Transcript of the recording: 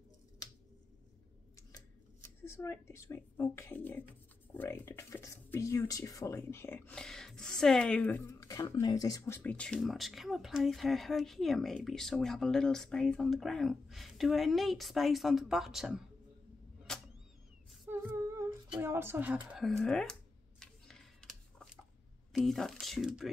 Is this right this way? Okay, yeah, great. It fits beautifully in here. So, can't know this must be too much. Can we place her here maybe, so we have a little space on the ground? Do I need space on the bottom? We also have her. These are too big.